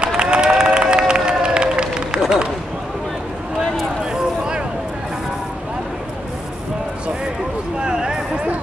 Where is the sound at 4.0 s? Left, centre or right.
Right.